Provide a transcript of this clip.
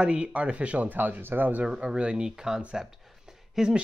Artificial intelligence. I thought it was a really neat concept. His